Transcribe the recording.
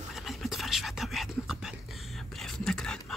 وأنا ماني ما تفرج حتى واحد من قبل. Bref، نكره.